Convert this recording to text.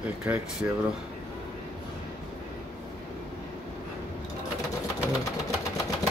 El Craxi, bro.